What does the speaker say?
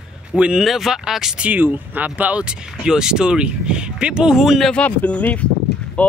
We never asked you about your story. People who never believe.